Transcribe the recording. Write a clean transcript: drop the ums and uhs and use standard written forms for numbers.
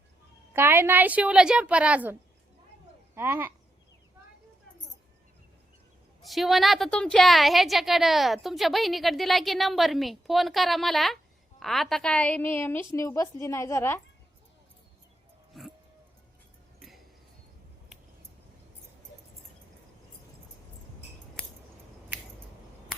काय नाही शिवलं जम्पर अजून. हा हा. शिवण आता तुमच्या ह्याच्याकडं, तुमच्या बहिणीकडे दिला की नंबर, मी फोन करा मला. आता काय मी मिशनी बसली नाही जरा.